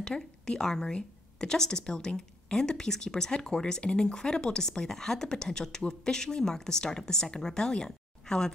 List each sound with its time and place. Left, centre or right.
0.0 s speech: centre